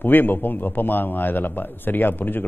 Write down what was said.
புவி வெப்பமயமாதலை சரியாக புரிஞ்சுக்கணும்.